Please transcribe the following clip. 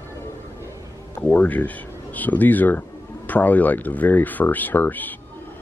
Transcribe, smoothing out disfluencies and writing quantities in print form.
Gorgeous. So these are probably like the very first hearse.